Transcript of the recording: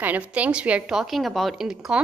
Kind of things we are talking about in the